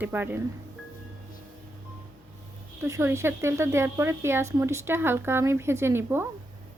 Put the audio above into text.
পারেন। তো সরিষার তেলটা দেওয়ার পরে পেঁয়াজ মরিচটা হালকা আমি ভেজে নিব।